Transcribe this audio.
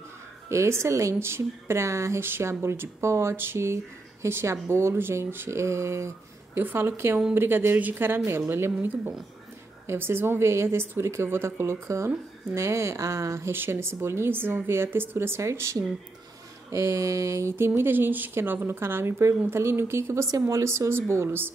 É excelente pra rechear bolo de pote, rechear bolo, gente. Eu falo que é um brigadeiro de caramelo, ele é muito bom. Vocês vão ver aí a textura que eu vou tá colocando, né? Recheando esse bolinho, vocês vão ver a textura certinho. E tem muita gente que é nova no canal e me pergunta: Aline, o que que você molha os seus bolos?